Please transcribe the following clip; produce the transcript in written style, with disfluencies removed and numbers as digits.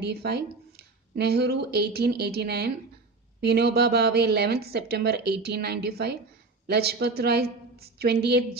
5, Nehru 1889, Vinoba Bhave 11th September 1895, Lajpat Rai 28th.